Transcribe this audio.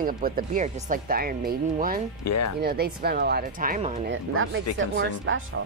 Up with the beard, just like the Iron Maiden one. Yeah. You know, they spent a lot of time on it, and that makes it more special.